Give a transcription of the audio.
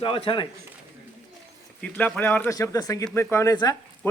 आवाज छान आहे. तिथल्या फळ्यावरचा शब्द संगीतमय कोणाचा?